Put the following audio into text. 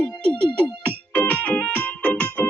(no speech)